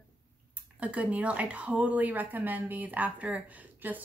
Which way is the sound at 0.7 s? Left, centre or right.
Centre.